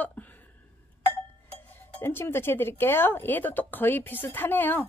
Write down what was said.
센티미터 재드릴게요. 얘도 또 거의 비슷하네요.